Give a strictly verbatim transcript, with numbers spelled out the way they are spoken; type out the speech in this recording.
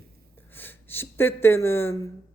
십 대 때는.